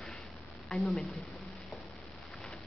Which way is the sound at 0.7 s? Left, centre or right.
Centre.